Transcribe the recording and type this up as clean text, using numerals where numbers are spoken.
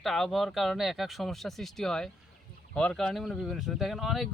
একটা আবহাওয়ার কারণে এক এক সমস্যা সৃষ্টি হয়, হওয়ার কারণে মানে বিভিন্ন সমস্যা। দেখেন অনেক।